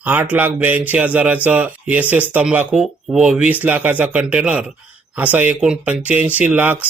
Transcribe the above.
8,82,000चा SS तंबाखू व 20 लाखाचा कंटेनर असा एकूण 85 लाख.